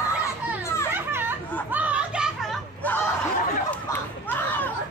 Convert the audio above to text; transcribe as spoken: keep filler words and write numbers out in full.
Get her! Get her! Oh, get her! Oh! Oh!